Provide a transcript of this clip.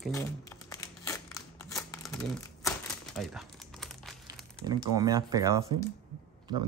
Pequeño. Bien. Ahí está. Vienen como medias pegadas así.